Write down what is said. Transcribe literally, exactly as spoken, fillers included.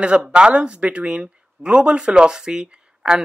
Is a balance between global philosophy and